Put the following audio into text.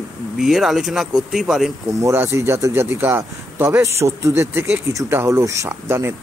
বিয়ের আলোচনা করতেই পারেন কুম্ভ রাশির জাতক জাতিকা, তবে শত্রুদের থেকে কিছুটা হলেও সাবধানে।